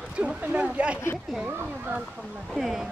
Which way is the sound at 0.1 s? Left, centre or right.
Centre.